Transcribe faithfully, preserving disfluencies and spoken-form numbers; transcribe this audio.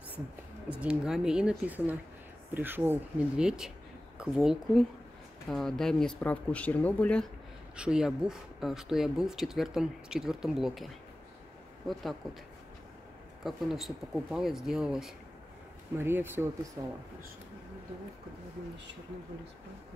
С, с деньгами. И написано: пришел медведь к волку, а, дай мне справку из Чернобыля, что я був, а, что я был в четвертом, в четвертом блоке. Вот так вот. Как оно все покупалось, делалось. Мария все описала. Пришел до вовка, дай мені з Чорнобиля справку.